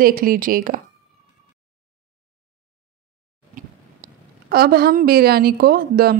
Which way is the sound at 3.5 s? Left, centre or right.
Right.